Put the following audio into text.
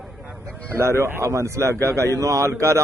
എല്ലാവരും മനസ്സിലാക്കുക. കഴിയുന്ന ആൾക്കാർ.